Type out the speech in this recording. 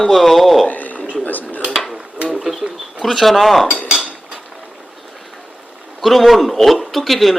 거예요. 네, 맞습니다. 됐어, 됐어. 그렇잖아. 그러면 어떻게 되는?